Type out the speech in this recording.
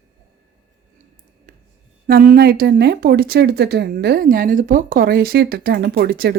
നന്നായിട്ട് തന്നെ പൊടിച്ചെടുത്തിട്ടുണ്ട്. ഞാനിതിപ്പോൾ കുറേശ്ശെ ഇട്ടിട്ടാണ് പൊടിച്ചെടുക്കുന്നത്.